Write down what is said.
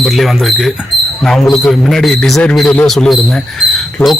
நம்பர்லேயே வந்திருக்கு. நான் உங்களுக்கு முன்னாடி டிசைர் வீடியோலேயே சொல்லியிருந்தேன். லோக்கல்.